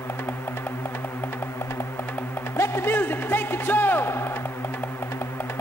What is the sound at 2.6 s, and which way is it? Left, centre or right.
A man's voice, left.